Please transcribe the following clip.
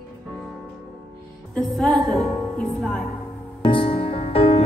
The further you fly.